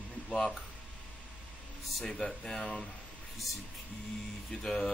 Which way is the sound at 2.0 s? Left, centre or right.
Centre.